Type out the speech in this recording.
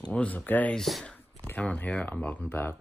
What's up guys, Cameron here and welcome back.